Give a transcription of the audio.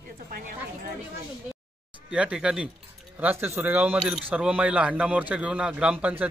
या ठिकाणी रास्ते सुरेगावमधील सर्व महिला हंडा मोर्चा घेऊन ग्रामपंचायत.